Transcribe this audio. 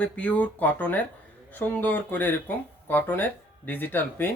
Pure কটনের সুন্দর করে এরকম কটনের ডিজিটাল প্রিন্ট।